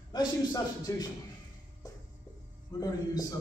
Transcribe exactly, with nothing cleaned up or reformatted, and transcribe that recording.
Let's use substitution. We're gonna use substitution.